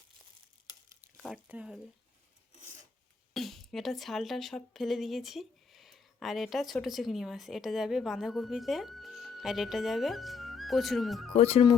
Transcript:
কাটতে হবে। এটা ছালটাল সব ফেলে দিয়েছি। আর এটা ছোটো চিংড়ি মাছ, এটা যাবে বাঁধাকপিতে, আর এটা যাবে কচুর মুখ। কচুর মুখ।